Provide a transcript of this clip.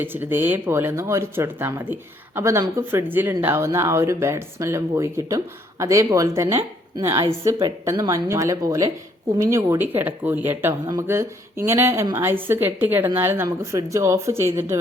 വെച്ചിട്ട് ഇതേപോലെ ഒന്ന് ഉരച്ചെടുത്താൽ മതി. അപ്പോൾ നമുക്ക് ഫ്രിഡ്ജിലുണ്ടാവുന്ന ആ ഒരു ബാഡ് സ്മെല്ലും പോയി കിട്ടും. അതേപോലെ തന്നെ ഐസ് പെട്ടെന്ന് മഞ്ഞ് മല പോലെ കുമിഞ്ഞുകൂടി കിടക്കൂല കേട്ടോ. നമുക്ക് ഇങ്ങനെ ഐസ് കെട്ടി കിടന്നാലും നമുക്ക് ഫ്രിഡ്ജ് ഓഫ് ചെയ്തിട്ട്.